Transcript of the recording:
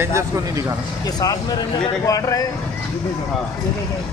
Rangers को नहीं दिखाना। ये साथ में रेंजर बॉर्डर है। हाँ। ये देखें।